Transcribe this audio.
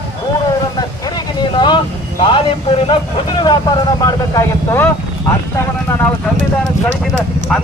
ಊರೂರನ್ನ ತಿರುಗಿ ನೀನು ಪಾನಿಪುರಿನ ಕುದುರೆ ವ್ಯಾಪಾರನ ಮಾಡಬೇಕಾಗಿತ್ತು. ಅಂತವನನ್ನ ನಾವು ಸಂವಿಧಾನ ಕಳಿಸಿದ.